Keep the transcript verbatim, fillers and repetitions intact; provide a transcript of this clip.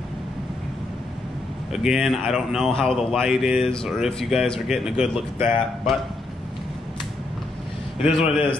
Again, I don't know how the light is or if you guys are getting a good look at that, but it is what it is.